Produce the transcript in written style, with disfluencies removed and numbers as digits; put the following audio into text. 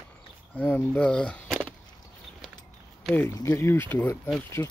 And hey, get used to it. That's just